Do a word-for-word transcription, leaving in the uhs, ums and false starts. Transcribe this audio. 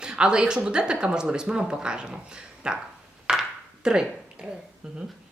Але якщо буде така можливість, ми вам покажемо. Так. Три. Три. Угу.